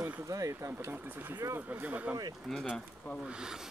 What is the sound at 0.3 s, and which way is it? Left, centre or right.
Speech, right.